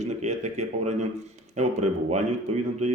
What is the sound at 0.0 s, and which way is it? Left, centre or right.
A man's voice, right.